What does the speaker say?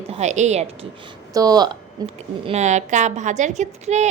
হয়, এই আর কি। তো ভাজার ক্ষেত্রে।